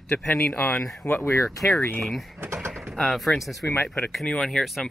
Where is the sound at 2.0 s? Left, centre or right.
Centre.